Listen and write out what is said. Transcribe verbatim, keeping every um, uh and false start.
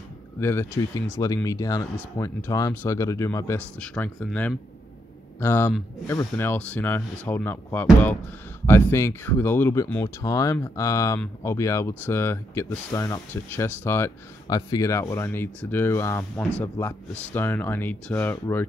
They're the two things letting me down at this point in time, so I gotta do my best to strengthen them. Um, everything else, you know, is holding up quite well. I think with a little bit more time, um, I'll be able to get the stone up to chest height. I figured out what I need to do. Um, once I've lapped the stone, I need to rotate.